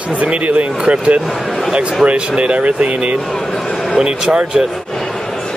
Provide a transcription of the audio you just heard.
It's immediately encrypted, expiration date, everything you need. When you charge it,